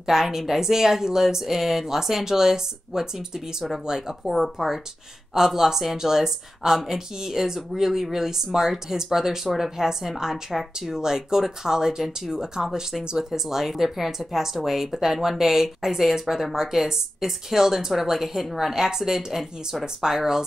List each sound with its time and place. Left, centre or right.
0.0 s a woman's voice: centre
4.3 s a woman's voice: centre